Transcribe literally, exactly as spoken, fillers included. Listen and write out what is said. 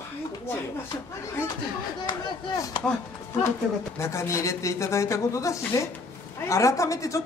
入っちゃいましょう。入っちゃいましょう。あ、よかったよかった。中に入れていただいたことだしね。改めてちょっと。